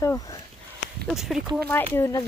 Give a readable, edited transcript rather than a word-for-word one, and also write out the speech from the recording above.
So, looks pretty cool. I might do another.